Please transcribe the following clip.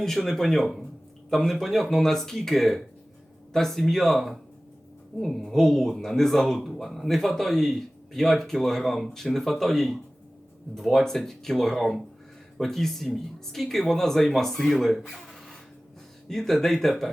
Нічого не понятно. Там непонятно, наскільки та сім'я, ну, голодна, незагодована. Не хватає їй 5 кілограм, чи не хватає їй 20 кілограм отій сім'ї. Скільки вона займа сили і т.д. і т.п.